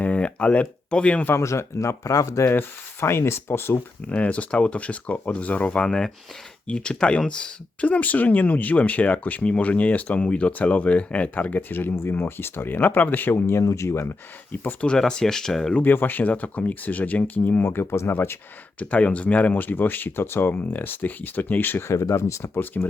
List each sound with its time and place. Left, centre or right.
0.0 s a sound: left
1.4 s speech: left
3.0 s speech: left
4.1 s speech: left
7.9 s speech: left
11.9 s speech: left
13.5 s speech: left
14.8 s speech: centre
15.8 s speech: left
17.7 s speech: left
18.8 s speech: left
21.8 s speech: left
22.5 s speech: left